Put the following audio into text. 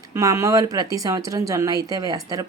మా అమ్మ వాళ్ళు ప్రతి సంవత్సరం జొన్న అయితే వేస్తారు.